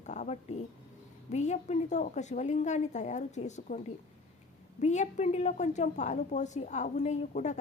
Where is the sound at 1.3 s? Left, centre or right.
Left.